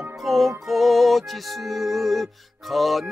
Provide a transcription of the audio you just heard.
心地す。金。